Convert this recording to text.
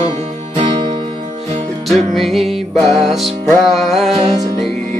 It took me by surprise and